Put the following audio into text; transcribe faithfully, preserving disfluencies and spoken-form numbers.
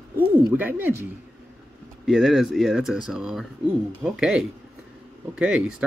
Ooh, we got Neji. Yeah, that is, yeah, that's S L R. Ooh, okay. Okay, start.